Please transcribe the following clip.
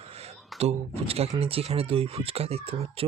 তো ফুচকা কিনেছি এখানে, দই ফুচকা দেখতে পাচ্ছ।